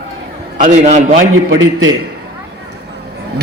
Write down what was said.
அதை நான் வாங்கி படித்தேன்.